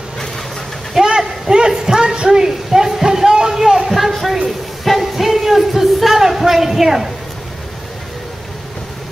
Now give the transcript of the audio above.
Yet this country, this colonial country, continues to celebrate him.